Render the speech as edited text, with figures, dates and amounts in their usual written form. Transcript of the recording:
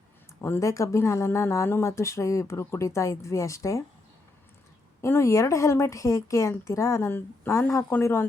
ಒಂದೇ ಕಬ್ಬಿನ ಹಾಲನ್ನು ನಾನು ಮತ್ತು ಶ್ರೇಯು ಇಬ್ಬರು ಕುಡಿತಾ ಇದ್ವಿ ಅಷ್ಟೇ. ಇನ್ನು ಎರಡು ಹೆಲ್ಮೆಟ್ ಹೇಗೆ ಅಂತೀರಾ? ನಾನು ಹಾಕ್ಕೊಂಡಿರುವಂಥ.